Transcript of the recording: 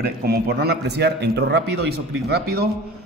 Como podrán apreciar, entró rápido, hizo clic rápido.